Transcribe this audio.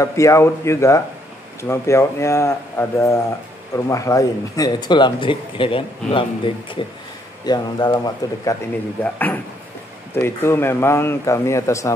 PIAUD juga, cuma PIAUDnya ada rumah lain, yaitu Lamdik, ya kan, Lamdik yang dalam waktu dekat ini juga. Untuk itu memang kami atas nama